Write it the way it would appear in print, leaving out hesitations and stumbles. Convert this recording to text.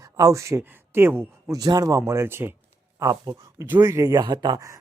આવશે તેવું જાણવા મળેલ છે. આપ જોઈ રહ્યા હતા.